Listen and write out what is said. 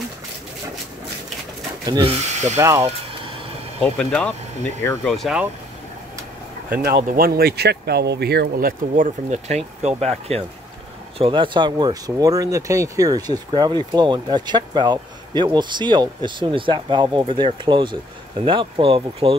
And then the valve opened up and the air goes out. And now the one-way check valve over here will let the water from the tank fill back in. So that's how it works. The water in the tank here is just gravity flowing. That check valve, it will seal as soon as that valve over there closes. And that valve will close.